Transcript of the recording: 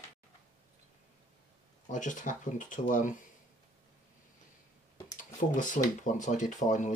I just happened to fall asleep once I did finally.